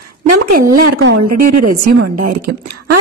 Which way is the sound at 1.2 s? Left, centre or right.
Right.